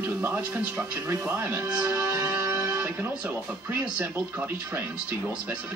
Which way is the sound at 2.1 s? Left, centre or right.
Right.